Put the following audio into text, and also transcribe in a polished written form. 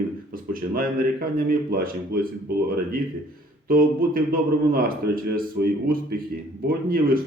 Розпочинає наріканнями і плачем, коли слід було радіти, то бути в доброму настрої через свої успіхи, бо одні.